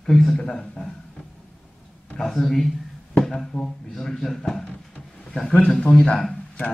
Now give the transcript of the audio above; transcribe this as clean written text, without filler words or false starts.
거기서 깨달았다. 가섭이 깨닫고 미소를 지었다. 자, 그 전통이다. 자,